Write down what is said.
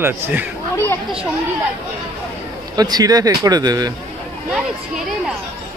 লাগছে। ওরই একটা সঙ্গী লাগবে। ও ছিঁড়ে করে দেবে। না রে, ছেড়ে না।